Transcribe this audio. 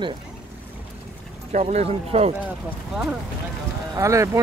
Cablés n tfawt. Allez, bon.